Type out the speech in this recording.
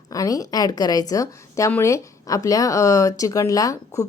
आणि ॲड करायचं. त्यामुळे आपल्या चिकनला खूप.